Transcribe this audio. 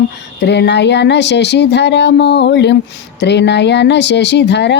Trinayana శశిధరమౌళిం Trinayana Sasidhara.